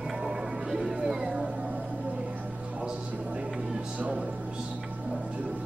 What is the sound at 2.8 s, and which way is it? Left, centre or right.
Music, centre.